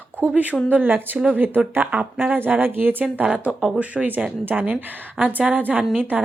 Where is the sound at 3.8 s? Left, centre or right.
Right.